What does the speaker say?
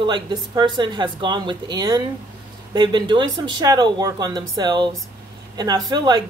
Like this person has gone within. They've been doing some shadow work on themselves. And I feel like